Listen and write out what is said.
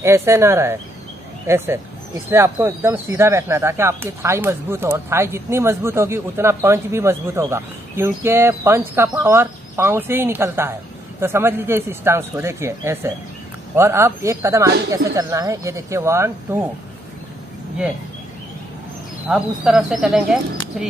ऐसे ना रहे, ऐसे। इसलिए आपको एकदम सीधा बैठना है ताकि आपकी थाई मजबूत हो, और थाई जितनी मजबूत होगी उतना पंच भी मजबूत होगा, क्योंकि पंच का पावर पाँव से ही निकलता है। तो समझ लीजिए इस स्टांस को, देखिए ऐसे। और अब एक कदम आगे कैसे चलना है, ये देखिए 1 2, ये। अब उस तरफ से चलेंगे 3।